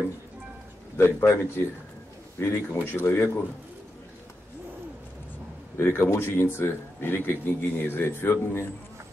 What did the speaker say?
Дань памяти великому человеку, великомученице, великой княгине Елизавете Федоровне.